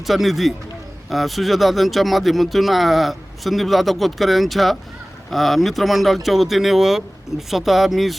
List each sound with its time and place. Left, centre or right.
0.0 s speech: centre